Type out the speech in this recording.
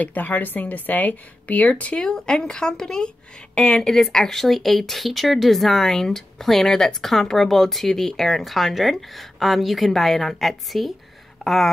Like the hardest thing to say, Beertu and Company. And it is actually a teacher-designed planner that's comparable to the Erin Condren. You can buy it on Etsy.